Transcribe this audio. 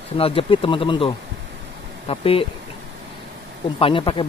Sendal jepit teman-teman tuh. Tapi umpannya pakai.